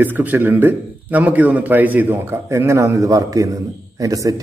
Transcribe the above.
ഡിസ്ക്രിപ്ഷനിലുണ്ട്. നമുക്കിതൊന്ന് ട്രൈ ചെയ്ത് നോക്കാം എങ്ങനെയാണ് ഇത് വർക്ക് ചെയ്യുന്നതെന്ന്. അതിന്റെ സെറ്റ്.